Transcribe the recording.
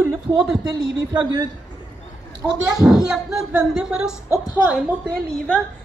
Få dette livet ifra Gud. Og det er helt nødvendig for oss å ta imot det livet.